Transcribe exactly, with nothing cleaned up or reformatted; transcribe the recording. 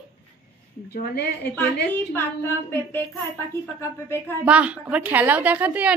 জলে তেলে পাখি পাকা পেঁপে খায়, পাখি পাকা পেঁপে খায়। বাহ, আবার খেলাও দেখাতে।